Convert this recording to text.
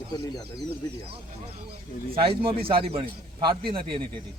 સાઈઝમાં બી સારી બની હતી, ફાટતી નથી એની ટેટી.